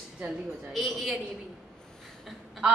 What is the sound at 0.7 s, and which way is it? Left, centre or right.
Speech, centre.